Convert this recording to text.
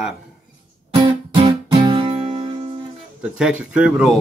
The Texas Troubador.